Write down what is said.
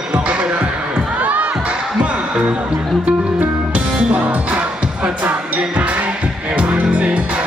ร้องไม่ค่อยได้ครับผม มา พอจำได้ไหมในวันที่